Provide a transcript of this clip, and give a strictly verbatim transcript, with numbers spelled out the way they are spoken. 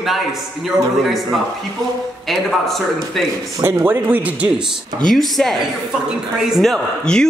Nice, and you're overly nice about people and about certain things. And what did we deduce? You said you're fucking crazy. No, you.